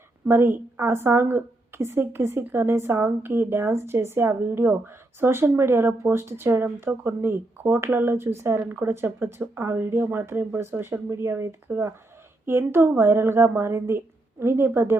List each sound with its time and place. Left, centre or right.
0.3 s speech: right
9.0 s speech: right